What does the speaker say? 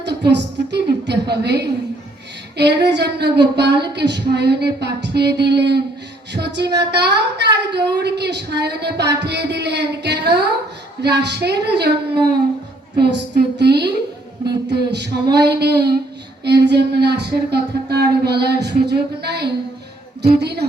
তো প্রস্তুতি নিতে হবে। এর জন্য গোপালকে শয়নে পাঠিয়ে দিলেন। শচীমাতাও তার গৌরকে শয়নে পাঠিয়ে দিলেন। কেন? রাসের জন্য প্রস্তুতি নিতে সময় নেই, এর জন্য রাসের কথা তার বলার সুযোগ নাই। দুদিন।